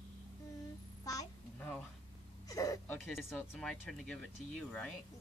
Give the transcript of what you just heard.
5. No. Okay, so it's my turn to give it to you, right?